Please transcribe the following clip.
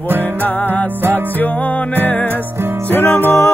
Buenas acciones. Si un amor.